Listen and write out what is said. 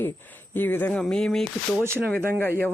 ఈ విధంగా మీకు తోచిన విధంగా.